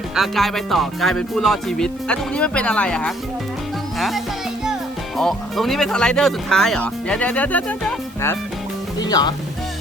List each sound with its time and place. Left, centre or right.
0.2 s speech: centre